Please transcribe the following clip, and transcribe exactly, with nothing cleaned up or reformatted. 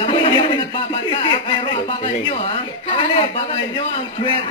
Ako, hindi ako nagbabanta, ha, pero abangan nyo, ha. Abangan nyo ang swerte.